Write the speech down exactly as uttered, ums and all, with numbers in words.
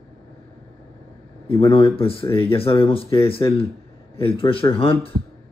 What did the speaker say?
Y bueno, pues eh, ya sabemos que es el, el Treasure Hunt.